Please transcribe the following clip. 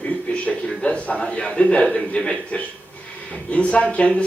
Büyük bir şekilde sana iade ederdim demektir. İnsan kendisi